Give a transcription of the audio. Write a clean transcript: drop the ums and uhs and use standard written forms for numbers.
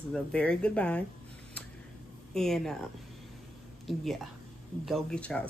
This is a very good buy. And yeah, go get y'all.